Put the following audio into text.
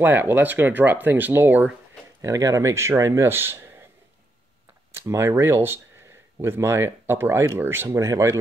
Flat. Well, that's going to drop things lower, and I got to make sure I miss my rails with my upper idlers. I'm going to have idlers.